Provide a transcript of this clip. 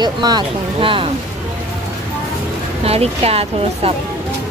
เยอะมากถุงผ้า นาฬิกาโทรศัพท์